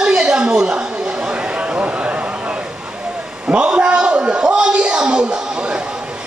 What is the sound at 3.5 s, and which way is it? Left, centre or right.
A man's voice, centre.